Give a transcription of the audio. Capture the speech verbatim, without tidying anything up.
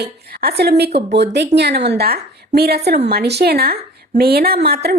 అసలు మీకు బుద్ధి జ్ఞానం ఉందా? మీరు అసలు మనిషేనా? మీనా మాత్రం.